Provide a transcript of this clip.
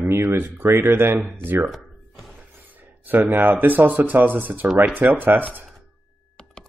Mu is greater than 0. So now this also tells us it's a right tail test.